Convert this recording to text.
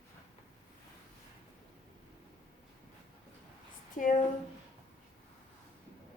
Still.